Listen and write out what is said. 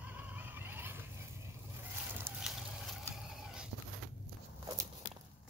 (no speech)